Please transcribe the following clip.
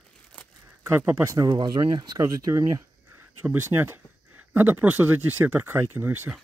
Как попасть на вываживание, скажете вы мне, чтобы снять? Надо просто зайти в сектор к Хайкину и все.